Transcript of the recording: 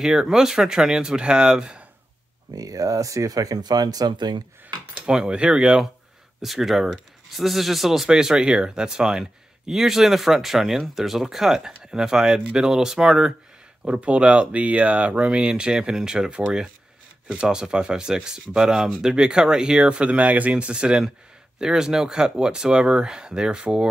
Here, most front trunnions would have, let me see if I can find something to point with. Here we go, the screwdriver. So this is just a little space right here. That's fine. Usually in the front trunnion, there's a little cut. And if I had been a little smarter, I would have pulled out the Romanian Champion and showed it for you, because it's also 5.56. But there'd be a cut right here for the magazines to sit in. There is no cut whatsoever. Therefore,